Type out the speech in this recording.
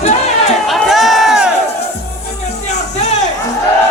আছে?